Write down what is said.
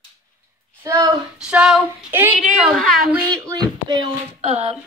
So it completely filled up.